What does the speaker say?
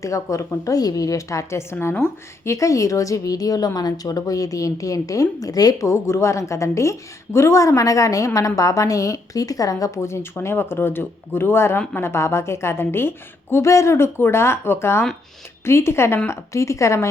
కోరుకుంటూ ఈ video start చేస్తున్నాను. ఇక ఈరోజు వీడియోలో మనం చూడబోయేది ఏంటి అంటే, రేపు గురువారం కదండి. గురువారం అనగానే మనం బాబాని ప్రీతికరంగా పూజించుకునే ఒక రోజు. గురువారం మన బాబాకే కాదండి, కుబేరుడు కూడా ఒక ప్రీతికరమైన.